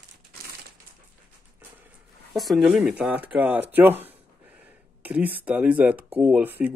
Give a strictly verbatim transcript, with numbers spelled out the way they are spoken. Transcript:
Azt mondja, limitált kártya. Crystallized Coal.